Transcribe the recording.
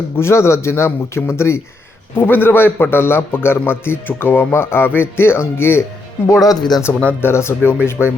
ગુજરાત રાજ્યના મુખ્યમંત્રી ભૂપેન્દ્રભાઈ પટેલના પગારમાંથી ચૂકવવામાં આવે તે અંગે બોટાદ વિધાનસભાના ધારાસભ્ય ઉમેશભાઈ.